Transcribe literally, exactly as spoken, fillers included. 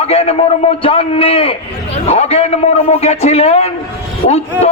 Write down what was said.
খগেন মুর্মু যাননি, খগেন মুর্মু গেছিলেন উত্তর।